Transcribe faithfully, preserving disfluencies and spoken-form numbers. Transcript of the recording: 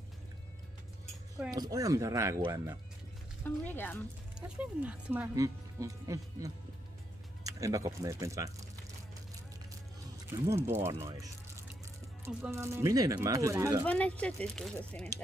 Az olyan, mint a rágó lenne. Amúgy igen. Ezt még nem láttam már. Mm, mm, mm, mm. Én bekapom egyébként rá. Van barna is. Azt gondolom, én Mindenkinek más az íze. Van egy sötét rózsaszín is.